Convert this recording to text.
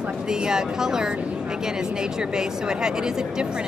The color, again, is nature-based, so it is a different